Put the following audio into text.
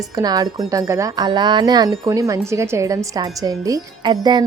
చేసుకుని ఆడుకుంటాం కదా, అలానే అనుకుని మంచిగా చేయడం స్టార్ట్ చేయండి. At the end.